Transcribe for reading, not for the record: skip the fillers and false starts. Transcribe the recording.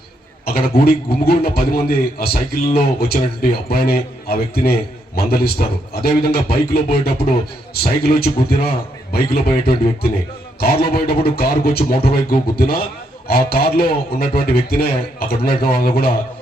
అక్కడ గుమిగూడిన 10 మంది ఆ సైకిల్లో వచ్చినటువంటి అబ్బాయిని, ఆ వ్యక్తిని మందలిస్తారు. అదేవిధంగా బైక్లో పోయేటప్పుడు సైకిల్ వచ్చి గుద్దినా బైక్లో పోయేటువంటి వ్యక్తిని, కారులో పోయేటప్పుడు కారుకు వచ్చి మోటార్ బైక్ గుద్దినా ఆ కారులో ఉన్నటువంటి వ్యక్తినే అక్కడ ఉన్నటువంటి వాళ్ళు కూడా.